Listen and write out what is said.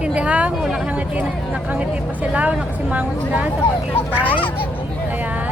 Hindi ha, nakangiti pa sila, nakasimangot na sa paghihintay. Ayan.